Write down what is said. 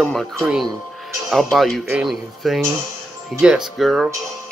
My cream. I'll buy you anything. Yes, girl.